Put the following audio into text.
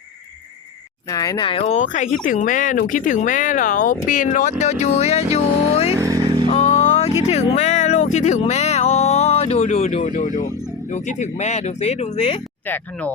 ไหนไหนโอ้ใครคิดถึงแม่หนูคิดถึงแม่เหรอโอ้ปีนรถเดี๋ยวยุยอะยุยอ๋อคิดถึงแม่ลูกคิดถึงแม่อ๋อดูดูดูดูดูดูคิดถึงแม่ดูซิดูซิแจกขนม